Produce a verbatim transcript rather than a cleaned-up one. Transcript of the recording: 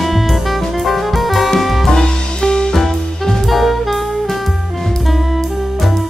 (no speech)